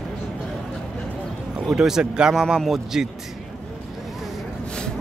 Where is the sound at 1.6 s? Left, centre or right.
Centre.